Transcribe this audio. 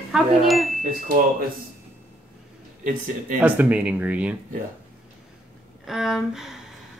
How can you? It's close. It's in That's the main ingredient. Yeah.